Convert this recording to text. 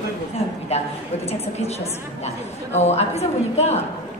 감사합니다. 모두 착석해 주셨습니다. 앞에서 보니까.